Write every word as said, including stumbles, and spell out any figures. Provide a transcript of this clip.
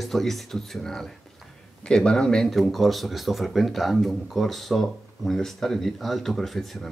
Istituzionale, che è banalmente un corso che sto frequentando, un corso universitario di alto perfezionamento.